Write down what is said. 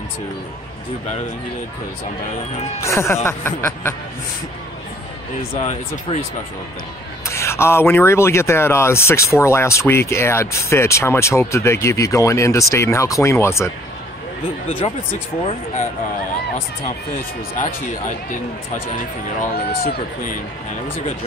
To do better than he did, because I'm better than him, it's a pretty special thing. When you were able to get that 6'4" last week at Fitch, how much hope did that give you going into state, and how clean was it? The jump at 6'4" at Austintown Fitch was actually, I didn't touch anything at all. It was super clean, and it was a good jump.